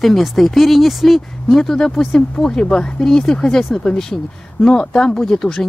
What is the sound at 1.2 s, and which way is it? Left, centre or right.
Speech, centre.